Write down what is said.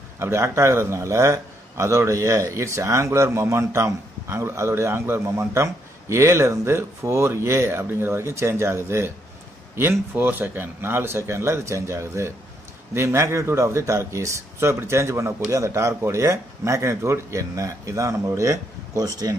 அப்படி ஆக்ட் ஆகிறதுனால அதோடைய it's angular momentum, அதோடைய ஆங்குலர் மொமெண்டம் ஏலேருந்து 4a அப்படிங்கிற வரைக்கும் சேஞ்ச் ஆகுது. இன் 4 செகண்ட், 4 செகண்டில் இது சேஞ்ச் ஆகுது. The magnitude of the torque is, so இப்படி சேஞ்ச் பண்ணக்கூடிய அந்த டார்க்கோடைய மேக்னிடியூட் என்ன? இதுதான் நம்மளுடைய கொஸ்டின்.